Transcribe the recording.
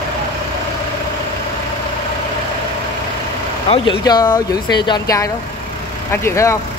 Đó, giữ xe cho anh trai đó. Anh chị thấy không?